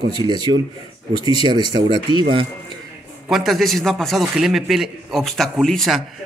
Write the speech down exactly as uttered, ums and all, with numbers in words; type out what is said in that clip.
Conciliación, justicia restaurativa. ¿Cuántas veces no ha pasado que el M P obstaculiza?